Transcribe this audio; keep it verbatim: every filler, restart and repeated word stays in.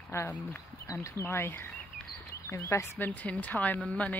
Um, and my investment in time and money.